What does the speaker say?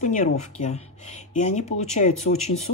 Панировки. И они получаются очень